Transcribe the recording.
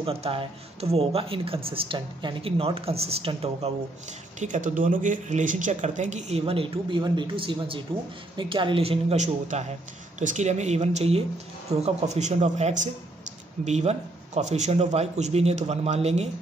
करता है, तो वो होगा इनकंसिस्टेंट, यानी कि not consistent होगा वो, ठीक है। तो दोनों के रिलेशन चेक करते हैं कि a1 a2 b1 b2 c1 c2 में क्या रिलेशन इनका शो होता है। तो इसके लिए हमें a1 चाहिए, जो होगा coefficient of x, b1 coefficient of y, कुछ भी नहीं है तो 1 मान लेंगे।